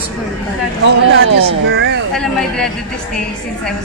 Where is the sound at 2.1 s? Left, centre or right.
Centre.